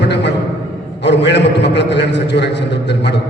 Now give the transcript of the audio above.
ಮಾಡಿದ್ರು. ಅವರು ಮಹಿಳಾ ಮತ್ತು ಮಕ್ಕಳ ಕಲ್ಯಾಣ ಸಚಿವರಾಗಿ ಸಂದರ್ಭದಲ್ಲಿ ಮಾಡಿದ್ರು.